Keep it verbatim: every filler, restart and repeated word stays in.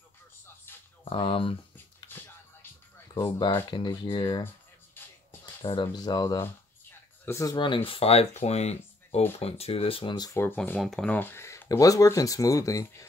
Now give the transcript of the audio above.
Um, go back into here, start up Zelda. This is running five point oh point two. This one's four point one point oh. It was working smoothly.